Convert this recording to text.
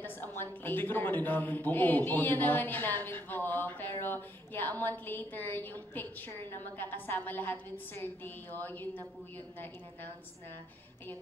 Tapos a month later. Hindi ko naman inamin buo. Oh, Eh, hindi niya di ba? Naman inamin buo. Pero yeah, a month later, yung picture na magkakasama lahat with Sir Deo, yun na po yun na in-announce na, ayun.